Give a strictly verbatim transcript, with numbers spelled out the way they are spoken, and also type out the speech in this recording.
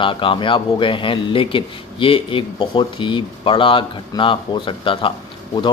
नाकामयाब हो गए हैं, लेकिन ये एक बहुत ही बड़ा घटना हो सकता था। उद्धव।